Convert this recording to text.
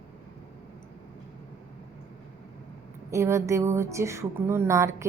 এবার দেবো হচ্ছে শুকনো নারকেল।